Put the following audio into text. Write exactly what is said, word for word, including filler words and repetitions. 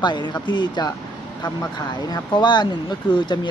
ไปนะครับที่จะทำมาขายนะครับ เพราะว่าหนึ่งก็คือจะมี